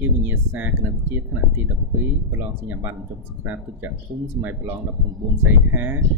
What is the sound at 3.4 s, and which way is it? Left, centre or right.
Speech, right.